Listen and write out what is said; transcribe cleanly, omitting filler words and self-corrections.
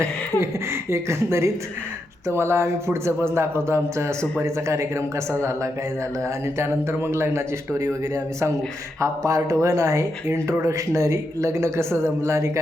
एकंदरीत तुम्हाला आम्ही पुढचं पण दाखवतो, आमचा सुपारीचा कार्यक्रम कसा झाला, काय झालं, आणि त्यानंतर मग लग्नाची स्टोरी वगैरे आम्ही सांगू. हा पार्ट 1 आहे, इंट्रोडक्शनरी, लग्न कसं जमलं आणि काय.